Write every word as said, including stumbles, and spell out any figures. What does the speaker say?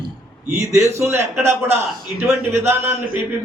ఈ దేశంలో ఎక్కడా కూడా ఇటువంటి విధానాన్ని పీపీ.